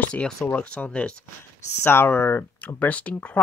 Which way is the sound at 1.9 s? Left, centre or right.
Left.